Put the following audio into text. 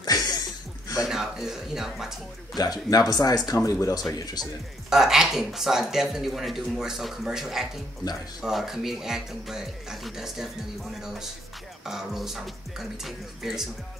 But no, it's, you know, my team. Gotcha. Now, besides comedy, what else are you interested in? Acting. So I definitely want to do more so commercial acting. Nice. Comedic acting, but I think that's definitely one of those roles I'm going to be taking very soon.